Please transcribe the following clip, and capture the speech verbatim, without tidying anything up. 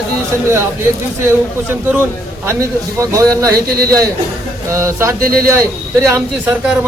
आपले एक दिवसीय उपोषण करून आम्ही दीपक भाऊ यांना हे केलेली आहे, अ, साथ दिलेली आहे. तरी आमची सरकार.